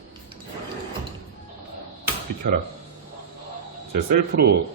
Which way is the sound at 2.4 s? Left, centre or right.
Right.